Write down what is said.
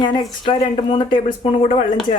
ഞാൻ extra 2-3 table spoon കൂടെ വെള്ളം.